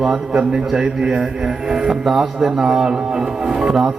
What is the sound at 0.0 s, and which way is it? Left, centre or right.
A man's voice, centre.